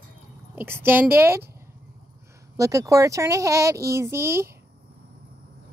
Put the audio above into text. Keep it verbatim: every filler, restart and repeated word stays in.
Extended. Look a quarter turn ahead, easy.